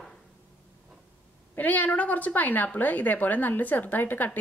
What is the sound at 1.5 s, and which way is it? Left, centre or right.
Speech, left.